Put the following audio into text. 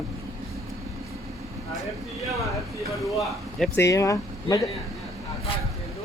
FC มา FC มาดูอ่ะ FC ใช่ไหมไม่ เนี่ยถ่ายป้ายทะเบียน.